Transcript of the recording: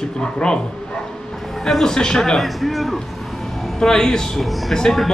Tipo de prova é você chegar. Para isso, é sempre bom.